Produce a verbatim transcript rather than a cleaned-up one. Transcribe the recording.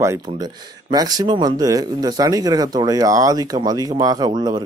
வாய்ப்புண்டு. மேக்சிமம் வந்து இந்த சனி கிரகத்தோடைய ஆதிக்கம் அதிகமாக உள்ளவர்கள்.